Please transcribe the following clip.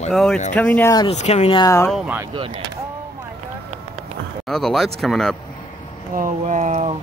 Oh, it's coming out, it's coming out. Oh my goodness. Oh my goodness. Oh, the light's coming up. Oh, wow.